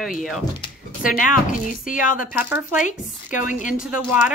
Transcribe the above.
You. So now, can you see all the pepper flakes going into the water?